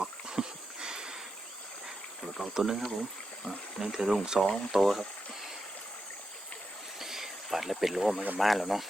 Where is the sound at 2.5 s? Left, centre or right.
Centre.